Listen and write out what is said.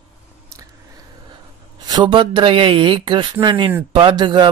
சுபத்ரையை கிருஷ்ணனின்